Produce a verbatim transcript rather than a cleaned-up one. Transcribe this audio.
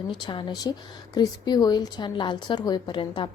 छान अशी क्रिस्पी होईल, छान लालसर होईपर्यंत.